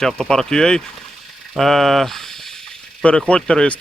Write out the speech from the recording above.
Автопарк.ua. Переходьте, реєструйтесь.